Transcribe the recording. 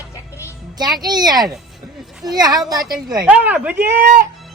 ક્યાં કે યાર, તું હા બાટલ જોઈ. એ વાઘુજી.